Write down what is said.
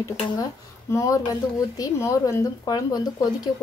விட்டுக்கோங்க. மோர் வந்து ஊற்றி மோர் வந்து குழம்பு வந்து கொதிக்க.